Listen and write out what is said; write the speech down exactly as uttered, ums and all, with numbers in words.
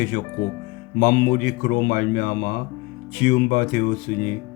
계셨고 만물이 그로 말미암아 지은 바 되었으니.